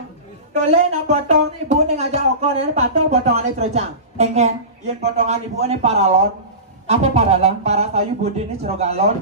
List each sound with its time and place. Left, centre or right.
0.5 s a man's voice: right